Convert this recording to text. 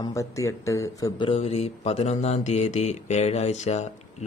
58 ഫെബ്രുവരി 11-ാം തീയതി വ്യാഴാഴ്ച.